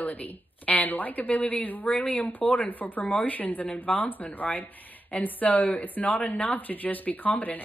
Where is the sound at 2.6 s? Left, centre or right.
Left.